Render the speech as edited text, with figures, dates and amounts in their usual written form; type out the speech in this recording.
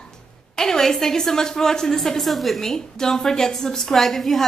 Anyways, thank you so much for watching this episode with me. Don't forget to subscribe if you haven't.